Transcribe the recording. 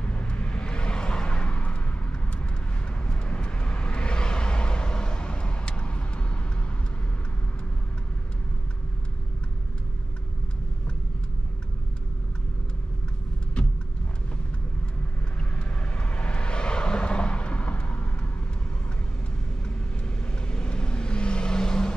(no speech)